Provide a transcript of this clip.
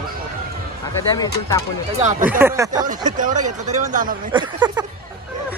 आता त्या मी इथून टाकून येतो. त्याच्या हातात तेवढं घेतलं तरी पण जाणार नाही.